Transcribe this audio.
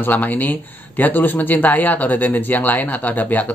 Selama ini dia tulus mencintai atau ada tendensi yang lain atau ada pihak.